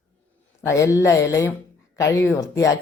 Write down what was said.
എല്ലാ ഇലയും കഴുകി വൃത്തിയാക്കി.